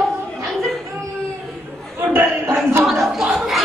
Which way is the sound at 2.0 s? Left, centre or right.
Right.